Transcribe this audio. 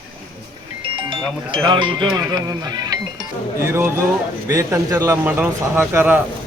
ఈరోజు బేతంచెర్ల మండలం సహకార